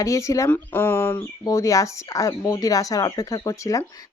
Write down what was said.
দাঁড়িয়েছিলাম, বৌদির আসার অপেক্ষা করছিলাম।